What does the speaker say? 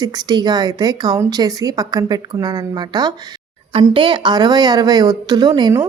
60గా అయితే కౌంట్ చేసి పక్కన పెట్టుకున్నాను అనమాట. అంటే 60 60 ఒత్తులు నేను.